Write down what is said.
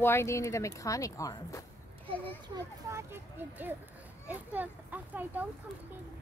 Why do you need a mechanic arm? Because it's my project to do. If I don't complete